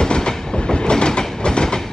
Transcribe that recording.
(no speech)